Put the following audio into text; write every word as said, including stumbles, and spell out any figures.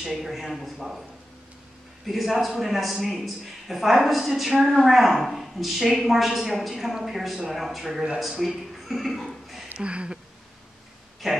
Shake her hand with love. Because that's what Ines needs. If I was to turn around and shake Marcia's hand, would you come up here so that I don't trigger that squeak? Okay.